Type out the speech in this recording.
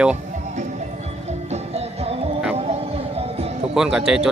ว ครับ ทุกคนก็ใจจด